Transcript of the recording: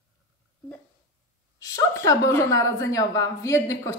Szopka bożonarodzeniowa. W jednych